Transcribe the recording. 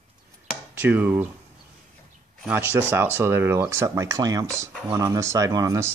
to notch this out so that it'll accept my clamps, one on this side, one on this